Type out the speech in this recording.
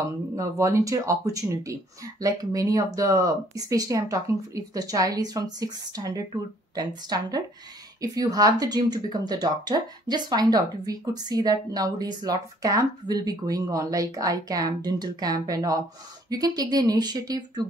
Volunteer opportunity. Like many of the, especially I'm talking if the child is from 6th standard to 10th standard, if you have the dream to become the doctor, just find out. We could see that nowadays a lot of camp will be going on, like eye camp, dental camp and all. You can take the initiative to